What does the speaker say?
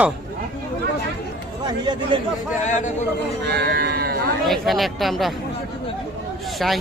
এখানে একটা আমরা।